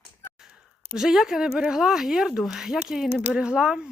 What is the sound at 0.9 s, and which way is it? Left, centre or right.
Speech, centre.